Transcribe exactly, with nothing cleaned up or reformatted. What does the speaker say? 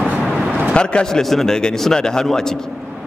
Har cashless suna da gani suna da hannu a ciki.